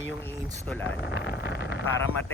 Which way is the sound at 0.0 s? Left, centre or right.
Centre.